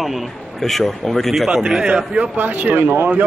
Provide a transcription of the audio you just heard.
Mano. Fechou. Vamos ver o que a gente vai comer. É, a pior parte, Tô em 9.